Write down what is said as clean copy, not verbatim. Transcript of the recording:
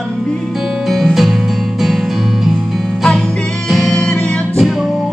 I need you to.